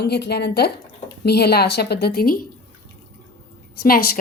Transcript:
घेतल्यानंतर मी ह्याला अशा पद्धतीने स्मॅश.